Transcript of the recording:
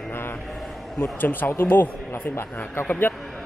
1.6 turbo là phiên bản cao cấp nhất.